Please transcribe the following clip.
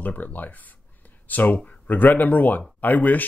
Deliberate life. So regret number one, I wish